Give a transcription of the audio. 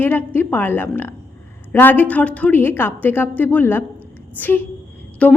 রাখতে পারলাম না। রাগে থরথরিয়ে কাঁপতে কাঁপতে বললাম, ছি, তোমার।